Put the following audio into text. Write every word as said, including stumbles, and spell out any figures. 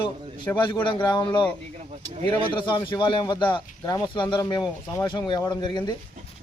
శభాష్గూడెం గ్రామంలో వీరభద్రస్వామి శివాలయం వద్ద గ్రామస్తులందరం మేము సమావేశం అవ్వడం జరిగింది.